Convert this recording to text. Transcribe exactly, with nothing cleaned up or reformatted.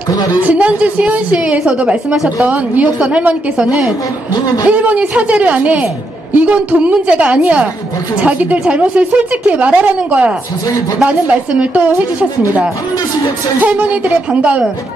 지난주 시운시위에서도 말씀하셨던 이옥선 할머니께서는 일본이 사죄를 안 해. 이건 돈 문제가 아니야. 자기들 잘못을 솔직히 말하라는 거야. 라는 말씀을 또 해주셨습니다. 할머니들의 반가움.